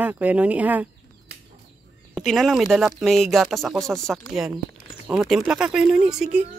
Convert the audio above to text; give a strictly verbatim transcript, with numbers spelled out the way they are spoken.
Kuya Noni, ha. Buti na lang may dala, may gatas ako sa sasakyan. O, timpla ka, Kuya Noni. Sige.